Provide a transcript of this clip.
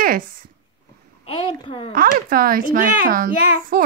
This. Elephant. Elephant is my turn. Yeah. 4.